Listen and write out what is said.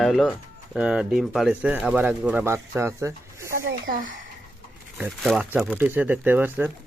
হলো ডিম পাড়েছে, আবার এক জোড়া বাচ্চা আছে, একটা বাচ্চা ফুটেছে দেখতে পাচ্ছেন।